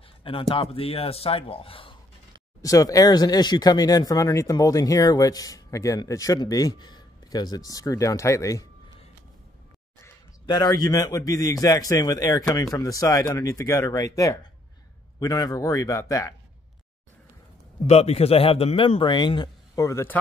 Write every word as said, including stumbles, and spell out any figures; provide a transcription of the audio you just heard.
and on top of the uh, sidewall. So if air is an issue coming in from underneath the molding here, which again, it shouldn't be because it's screwed down tightly, that argument would be the exact same with air coming from the side underneath the gutter right there. We don't ever worry about that. But because I have the membrane over the top,